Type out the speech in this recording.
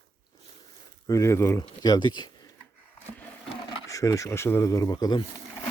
Öğleye doğru geldik. Şöyle şu aşağılara doğru bakalım.